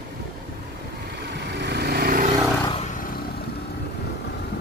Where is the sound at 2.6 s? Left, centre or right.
Left.